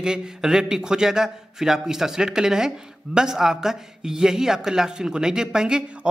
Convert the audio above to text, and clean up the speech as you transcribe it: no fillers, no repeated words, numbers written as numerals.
Red टिक हो जाएगा, फिर आपको इस तरह सेलेक्ट कर लेना है। बस आपका यही आपका लास्ट सीन को नहीं देख पाएंगे।